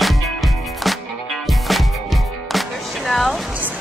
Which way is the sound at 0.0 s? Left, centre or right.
Centre.